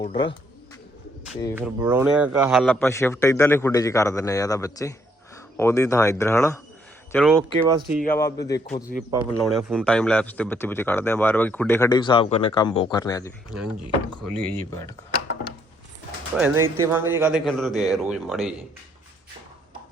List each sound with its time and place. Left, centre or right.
0.0 s speech: left
1.5 s speech: centre
8.1 s speech: centre
8.7 s speech: left
9.0 s speech: centre
9.4 s speech: centre
13.5 s speech: centre
15.1 s a sound: left
16.7 s speech: centre